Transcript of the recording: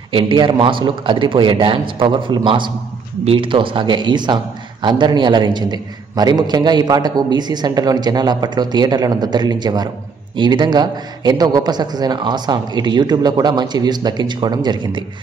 NTR mass look, అదిరిపోయే dance, powerful mass బీట్తో సాగే ఈ సాంగ్ అందరినీ అలరించింది. మరీ ముఖ్యంగా ఈ పాటకు బీసీ సెంటర్లోని జనాలు అప్పట్లో థియేటర్లను దద్దరిల్లించేవారు. ఈ విధంగా ఎంతో గొప్ప సక్సెస్ అయిన ఆ సాంగ్ ఇటు యూట్యూబ్లో కూడా మంచి వ్యూస్ దక్కించుకోవడం జరిగింది.